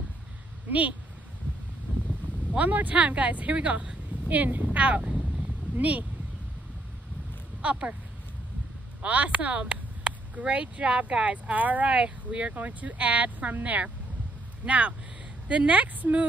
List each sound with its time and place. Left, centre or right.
0.7 s speech: right
2.5 s speech: right
7.6 s speech: right
9.0 s speech: right
12.0 s speech: right